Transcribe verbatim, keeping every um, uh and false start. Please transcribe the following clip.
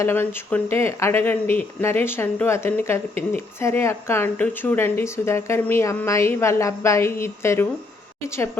తల వంచుకుంటే అడగండి నరేష్ అంటూ అతన్ని కదిపింది. సరే అక్క అంటూ చూడండి సుధాకర్, మీ అమ్మాయి వాళ్ళ అబ్బాయి ఇద్దరు చెప్ప.